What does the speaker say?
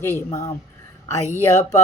മാം. Ayyappa.